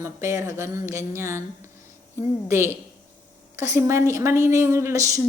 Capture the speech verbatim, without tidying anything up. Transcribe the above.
Mapera, ganun, ganyan. Hindi. Kasi mali, mali na yung relasyon.